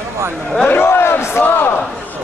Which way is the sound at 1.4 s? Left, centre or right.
Left.